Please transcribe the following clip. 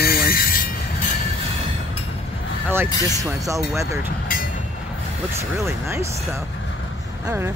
New one. I like this one. It's all weathered. Looks really nice though. I don't know.